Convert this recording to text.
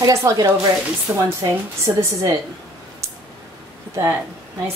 I guess I'll get over it. It's the one thing. So this is it. Look at that. Nice.